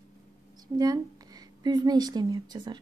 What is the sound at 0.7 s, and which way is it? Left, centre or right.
A woman's voice, centre.